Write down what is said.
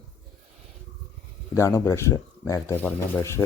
ഇതാണ് ബ്രഷ്, നേരത്തെ പറഞ്ഞ ബ്രഷ്.